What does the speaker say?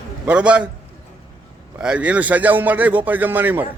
બરોબર? એનું સજા ઉંમર રહી, બપોરે જમવા નહીં મળે.